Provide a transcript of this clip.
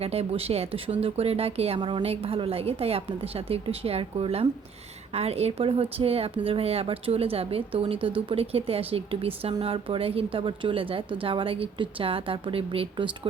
জায়গাটায় বসে এত সুন্দর করে ডাকে, আমার অনেক ভালো লাগে, তাই আপনাদের সাথে একটু শেয়ার করলাম। আর এরপরে হচ্ছে আপনাদের ভাইয়া আবার চলে যাবে, তো উনি তো দুপুরে খেতে আসে, একটু বিশ্রাম নেওয়ার পরে কিন্তু আবার চলে যায়। তো যাওয়ার আগে একটু চা, তারপরে ব্রেড টোস্ট।